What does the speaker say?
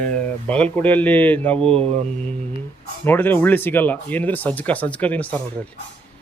ಬಾಗಲಕೋಟೆಯಲ್ಲಿ ನಾವು ನೋಡಿದರೆ ಉಳ್ಳಿ ಸಿಗಲ್ಲ. ಏನಿದ್ರೆ ಸಜ್ಜಕ ಸಜ್ಜಕ ತಿನ್ನಿಸ್ತಾರೆ ನೋಡ್ರಿ ಅಲ್ಲಿ.